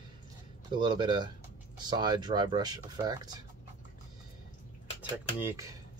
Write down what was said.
A little bit of side dry brush effect. Technique.